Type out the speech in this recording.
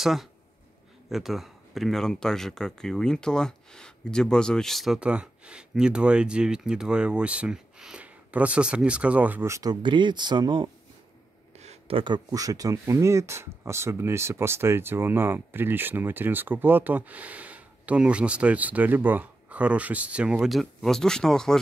Это примерно так же, как и у Intel, где базовая частота не 2,9, не 2,8. Процессор не сказал бы, что греется, но так как кушать он умеет, особенно если поставить его на приличную материнскую плату, то нужно ставить сюда либо хорошую систему воздушного охлаждения,